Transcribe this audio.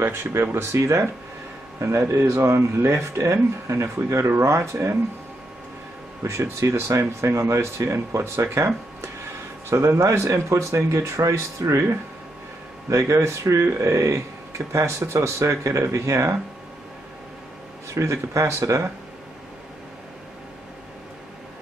Actually be able to see that, and that is on left in, and if we go to right in, we should see the same thing on those two inputs. Okay, so then those inputs then get traced through. They go through a capacitor circuit over here, through the capacitor.